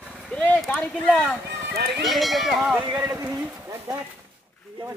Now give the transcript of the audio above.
রে গাড়ি কিনলাম, গাড়ি কিনলি? হ্যাঁ, গাড়িটা দেখি, দেখ দেখ।